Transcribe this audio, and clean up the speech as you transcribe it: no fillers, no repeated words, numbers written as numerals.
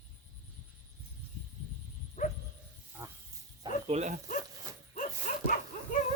อ่ะ สามตัวแล้ว